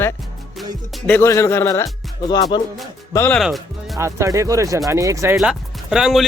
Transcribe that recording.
Decoration करणारा, तो आपण बघणार आहोत आजचा डेकोरेशन. आणि एक साईडला रांगोळी.